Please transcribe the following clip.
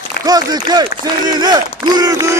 Kadıköy seninle gurur duyuyor.